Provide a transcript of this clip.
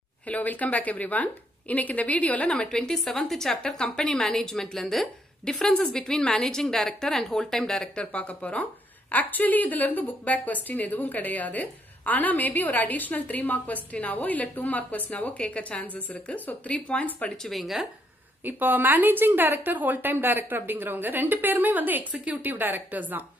Hello, welcome back everyone. இன்னைக்கு இந்த வீடியோல நம்ம 27th chapter company மேனேஜ்மெண்ட்ல இருந்து differences between managing director and whole time director பார்க்க போறோம். ஆக்சுவலி இதுல இருந்து book back question எதுவும் கிடையாது. ஆனா மேபி ஒரு அடிஷனல் 3 மார்க் கொஸ்டினாவோ இல்ல 2 மார்க் கொஸ்டினாவோ கேட்க சான்சஸ் இருக்கு. ஸோ 3 பாயிண்ட்ஸ் படிச்சு வைங்க. இப்போ managing director, whole time director அப்படிங்கிறவங்க ரெண்டு பேருமே வந்து எக்ஸிகியூட்டிவ் டைரக்டர்ஸ் தான்.